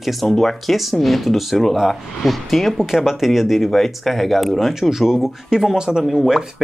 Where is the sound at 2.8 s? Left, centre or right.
Centre.